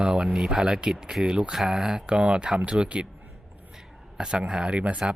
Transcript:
วันนี้ภารกิจคือลูกค้าก็ทำธุรกิจ อสังหาริมทรัพย์